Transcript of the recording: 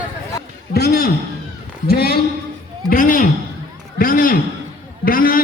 ডাঙা জল ডাঙা ডাঙা ডাঙা।